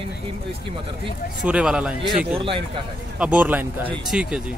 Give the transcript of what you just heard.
इसकी मदर थी। सूर्य वाला लाइन, ठीक है। अबोर लाइन का है। अबोर लाइन का है, ठीक है जी।